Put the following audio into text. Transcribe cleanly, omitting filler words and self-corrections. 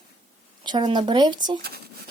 Чорнобривці.